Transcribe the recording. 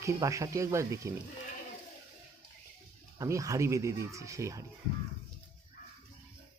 পাখির বাসাটি একবার দেখে নিই। আমি হাঁড়ি বেঁধে দিয়েছি, সেই হাঁড়ি।